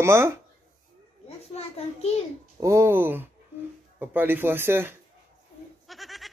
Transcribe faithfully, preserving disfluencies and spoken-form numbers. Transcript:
Comment? Laisse-moi tranquille. Oh, on parle français.